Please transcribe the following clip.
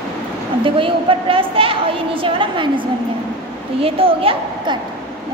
अब देखो ये ऊपर प्लस है और ये नीचे वाला माइनस बन गया, तो ये तो हो गया कट।